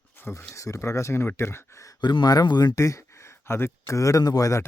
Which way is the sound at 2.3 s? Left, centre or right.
Left.